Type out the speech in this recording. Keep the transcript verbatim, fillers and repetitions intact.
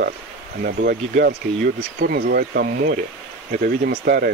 Она была гигантская, ее до сих пор называют там море. Это, видимо, старая.